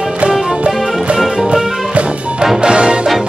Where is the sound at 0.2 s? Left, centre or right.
Right.